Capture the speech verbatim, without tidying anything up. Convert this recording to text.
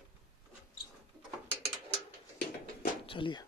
चलिए।